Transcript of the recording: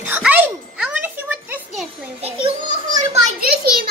I want to see what this dance move is. If you want to buy this.